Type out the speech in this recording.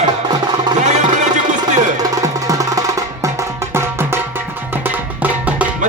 जाग्यावर करायची कुस्ती.